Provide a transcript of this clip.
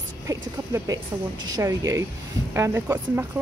Picked a couple of bits I want to show you. They've got some